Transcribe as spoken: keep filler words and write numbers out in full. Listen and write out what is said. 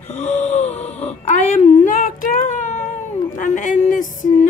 I am knocked down. I'm in the snow.